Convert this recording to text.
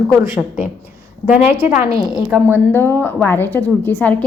करू शकते. धन्याचे दाणे एका मंद वाऱ्याच्या झुळकीसारखे.